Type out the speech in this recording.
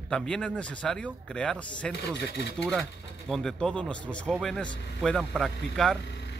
También es necesario crear centros de cultura donde todos nuestros jóvenes puedan practicar.